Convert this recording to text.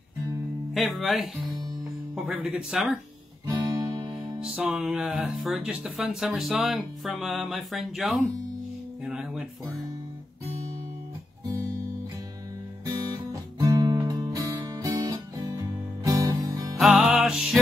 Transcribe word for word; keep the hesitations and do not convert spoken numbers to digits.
Hey everybody, hope you're having a good summer. Song uh, for just a fun summer song from uh, my friend Joan, and I went for it. Ah,